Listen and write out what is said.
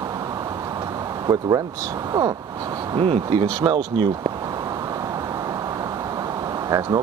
With ramps. Oh, it even smells new. Has no